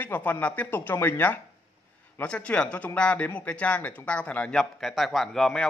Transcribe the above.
Kích vào phần là tiếp tục cho mình nhá. Nó sẽ chuyển cho chúng ta đến một cái trang để chúng ta có thể là nhập cái tài khoản Gmail.